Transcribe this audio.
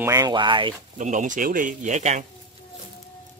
Mang hoài, đụng đụng xỉu đi, dễ căng.